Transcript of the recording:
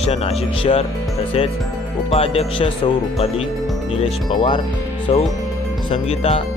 नाशिक शहर, तसेच उपाध्यक्ष सौ रुपाली निलेश पवार, सौ संगीता.